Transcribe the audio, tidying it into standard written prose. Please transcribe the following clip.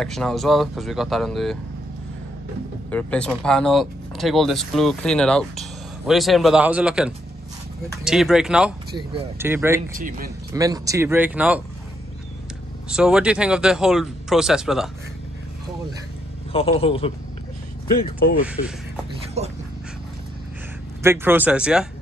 Section out as well, because we got that on the replacement panel. Take all this glue, clean it out. What are you saying, brother? How's it looking? Tea break now? Tea break. Tea break. Mint tea, mint. Mint tea break now. So what do you think of the whole process, brother? Hole. Hole. Big hole. Big process, yeah?